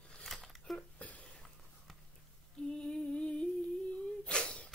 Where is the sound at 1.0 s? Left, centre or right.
Left.